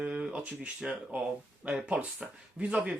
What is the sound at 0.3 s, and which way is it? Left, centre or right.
Speech, centre.